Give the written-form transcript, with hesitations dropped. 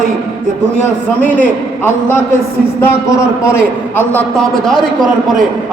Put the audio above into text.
যে দুনিয়ার জমিনে আল্লাহকে সিজদা করার পরে, আল্লাহ তাবেদারি করার পরে।